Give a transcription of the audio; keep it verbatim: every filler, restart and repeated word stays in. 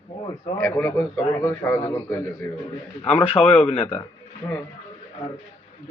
এখনো করছে, তখন করছে, সারা জীবন করে যাচ্ছে এভাবে। আমরা সবাই অভিনেতা। হুম।